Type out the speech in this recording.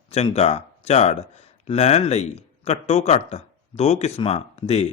چنگا جھاڑ لین لئی گھٹو گھٹ دو قسماں دے۔